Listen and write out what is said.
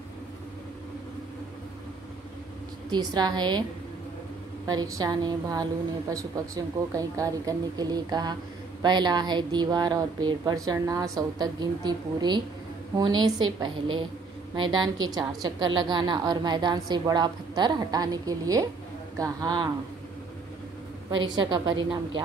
तीसरा है, परीक्षा ने भालू ने पशु पक्षियों को कई कार्य करने के लिए कहा। पहला है दीवार और पेड़ पर चढ़ना, 100 तक गिनती पूरी होने से पहले मैदान के 4 चक्कर लगाना और मैदान से बड़ा पत्थर हटाने के लिए कहा। परीक्षा का परिणाम क्या?